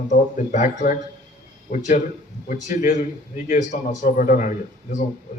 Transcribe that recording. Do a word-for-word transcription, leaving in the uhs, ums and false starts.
తర్వాత the back track వచ్చారు. వచ్చి లేదు, నీకే ఇస్తాం నర్సరావుపేట అని అడిగారు. నిజం.